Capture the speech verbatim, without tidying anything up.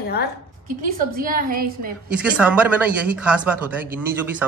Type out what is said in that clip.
यार कितनी सब्जियां हैं इसमें। इसके सांभर में ना यही खास बात होता है, गिन्नी जो भी।